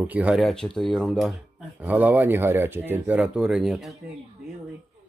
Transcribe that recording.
Руки горячие, то ерунда. Голова не горячая, температуры нет. Язик білий.